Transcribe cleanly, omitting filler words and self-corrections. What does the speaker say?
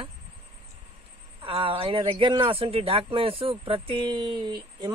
ఆయన దగ్గర అసలు డాక్యుమెంట్స్ ప్రతి.